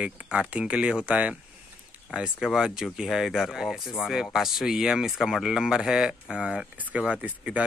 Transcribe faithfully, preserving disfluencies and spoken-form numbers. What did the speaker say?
एक अर्थिंग के लिए होता है। और इसके बाद जो कि है इधर ऑक्स वन पाँच सौ ई एम इसका मॉडल नंबर है। और इसके बाद इस इधर।